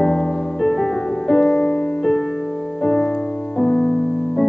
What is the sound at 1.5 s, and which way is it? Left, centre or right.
Music, centre.